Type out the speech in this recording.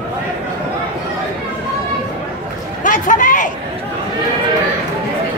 Come on, Tommy!